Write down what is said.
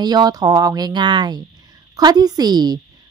ย่อท้อเอาง่ายๆ ข้อที่ 4